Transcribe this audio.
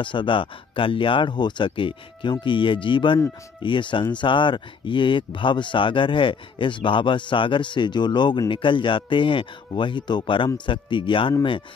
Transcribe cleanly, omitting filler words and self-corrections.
सदा कल्याण हो सके। क्योंकि ये जीवन, ये संसार, ये एक भव सागर है। इस भव सागर से जो लोग निकल जाते हैं वही तो परम शक्ति ज्ञान में।